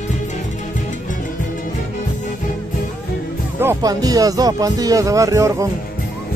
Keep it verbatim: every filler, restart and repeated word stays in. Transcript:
Dos pandillas, dos pandillas de Barrio Orcon.